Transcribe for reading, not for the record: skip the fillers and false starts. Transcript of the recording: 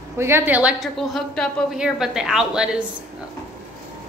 We got the electrical hooked up over here, but the outlet is